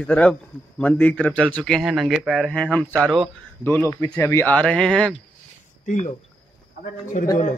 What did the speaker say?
तरफ मंदिर की तरफ चल चुके हैं, नंगे पैर हैं हम चारों, दो लोग पीछे अभी आ रहे हैं, तीन लोग, सॉरी दो लोग।